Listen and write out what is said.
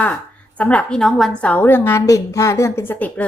สำหรับพี่น้องวันเสาร์เรื่องงานเด่นค่ะเลื่อนเป็น step เล